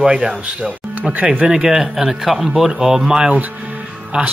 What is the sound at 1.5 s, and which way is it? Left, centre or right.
A man's voice, centre.